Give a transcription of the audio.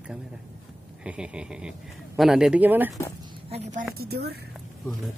Kamera. Hehehe. Mana adik-adiknya mana? Lagi pada tidur. Oh,